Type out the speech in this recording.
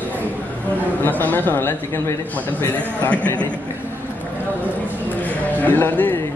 நான் செம்மையாக சொன்னேன்ல, chicken fried rice, mutton fried rice, prawn fried rice. இதில் வந்து.